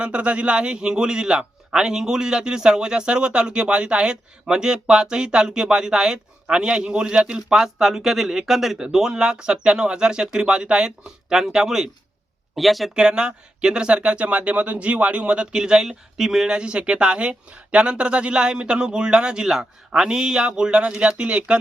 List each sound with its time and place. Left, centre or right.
0.0 s a man's voice: right
12.5 s speech: centre
13.0 s speech: centre
16.5 s speech: centre